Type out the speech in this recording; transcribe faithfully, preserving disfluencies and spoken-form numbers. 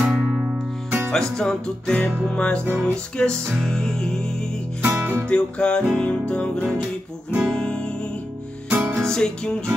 Faz tanto tempo, mas não esqueci do teu carinho tão grande por mim. Sei que um dia.